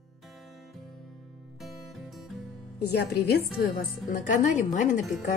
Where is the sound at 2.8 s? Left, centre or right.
Left.